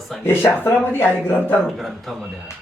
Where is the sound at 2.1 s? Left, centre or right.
Centre.